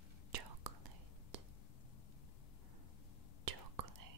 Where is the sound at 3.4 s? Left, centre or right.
Right.